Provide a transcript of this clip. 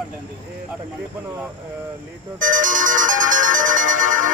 لیندے ہو؟ ایہہ 8 من؟ تقریباً لیٹر۔